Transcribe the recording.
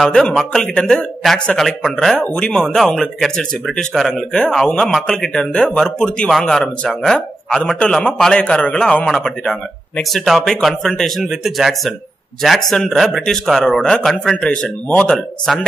அதாவது மக்கள் கிட்ட இருந்து டாக்ஸை கலெக்ட் பண்ற உரிமை வந்து அவங்களுக்கு கிடைச்சிருச்சு பிரிட்டிஷ்காரங்களுக்கு. அவங்க மக்கள் கிட்ட இருந்து வற்புறுத்தி வாங்க ஆரம்பிச்சாங்க. அது மட்டும் இல்லாம பாளையக்காரர்களை அவமானப்படுத்திட்டாங்க. Next topic confrontation with Jackson. ஜாக்சன்ற பிரிட்டிஷ்காரரோட confrontation, மோதல், சண்டை.